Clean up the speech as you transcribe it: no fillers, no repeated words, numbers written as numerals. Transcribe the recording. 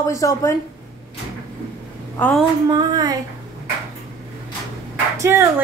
Always open. Oh my. Tilly.